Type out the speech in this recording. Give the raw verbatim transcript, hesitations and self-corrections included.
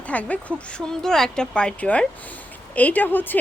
থাকবে খুব সুন্দর একটা পার্টিওয়ার। এইটা হচ্ছে।